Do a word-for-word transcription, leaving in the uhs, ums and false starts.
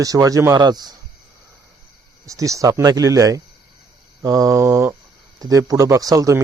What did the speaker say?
शिवाजी महाराज ती स्थापना केलेली आहे. अं, तिथे पुढं बघसाल तुम्ही.